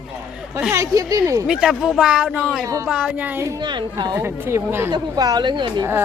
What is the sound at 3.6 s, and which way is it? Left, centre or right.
Speech, right.